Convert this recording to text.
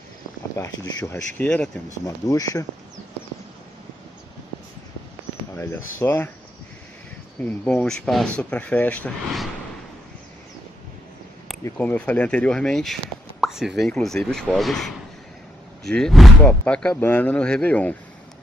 A parte de churrasqueira, temos uma ducha. Olha só, um bom espaço para festa. E como eu falei anteriormente, se vê inclusive os fogos de Copacabana no Réveillon.